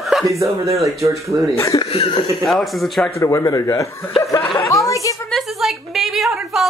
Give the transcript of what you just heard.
He's over there like George Clooney. Alex is attracted to women again. All I get from this is like maybe 100 followers.